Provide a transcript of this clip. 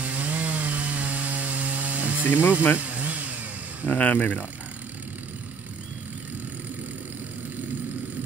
I see movement. Maybe not.